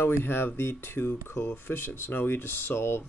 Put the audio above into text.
Now we have the two coefficients. Now we just solve